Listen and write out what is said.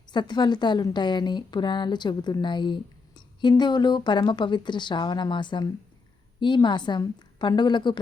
సత్ఫలితాలుంటాయని పురాణాలు చెబుతున్నాయి. హిందువులు పరమ పవిత్ర శ్రావణ మాసం. ఈ మాసం పండుగలకు.